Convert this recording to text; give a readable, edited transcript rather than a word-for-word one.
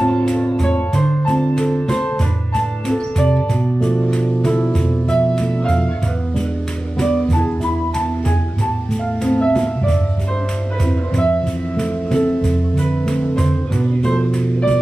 (no speech)